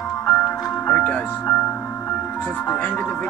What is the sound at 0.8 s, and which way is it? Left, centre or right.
Music, centre.